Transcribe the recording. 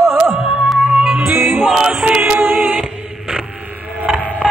Ndị mmụọ ozi.